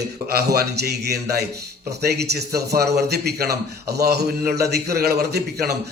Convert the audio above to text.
ആഹ്വാനം ചെയ്യുകയുണ്ടായി. പ്രത്യേകിച്ച് ഇസ്തിഗ്ഫാർ വർദ്ധിപ്പിക്കണം, അള്ളാഹുവിനുള്ള ദിക്റുകൾ വർദ്ധിപ്പിക്കണം.